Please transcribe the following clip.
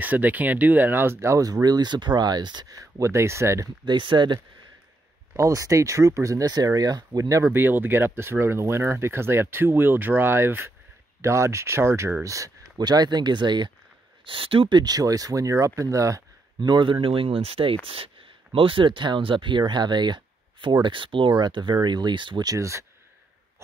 Said they can't do that, and I was really surprised what they said. They said all the state troopers in this area would never be able to get up this road in the winter because they have two-wheel drive Dodge Chargers, which I think is a stupid choice when you're up in the northern New England states. Most of the towns up here have a Ford Explorer at the very least, which is